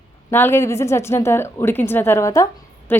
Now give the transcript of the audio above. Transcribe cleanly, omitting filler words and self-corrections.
4-5 whistles వచ్చినంత ఉడికించిన తర్వాత.